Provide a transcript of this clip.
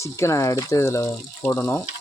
சிக்கனை எடுத்து இதில் போடணும்.